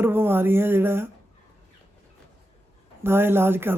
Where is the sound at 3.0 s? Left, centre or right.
Centre.